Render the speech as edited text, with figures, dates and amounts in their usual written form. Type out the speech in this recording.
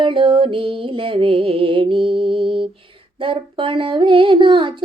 Neelaveni, ದರ್ಪಣವೇ.